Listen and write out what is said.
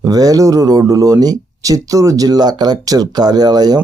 వేలూరు రోడ్డులోని చిత్తూరు జిల్లా కలెక్టర్ కార్యాలయం.